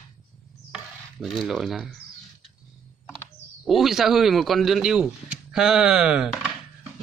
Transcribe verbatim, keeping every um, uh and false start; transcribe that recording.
Mấy cái lỗi nè. Ui sao hơi một con đơn điêu. Ha.